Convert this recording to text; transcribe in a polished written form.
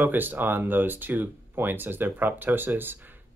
Focused on those 2 points as their proptosis.